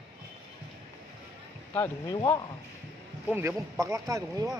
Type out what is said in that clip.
ใต้ตรงนี้วะ ผมเดี๋ยวผมปักหลักใต้ตรงนี้วะ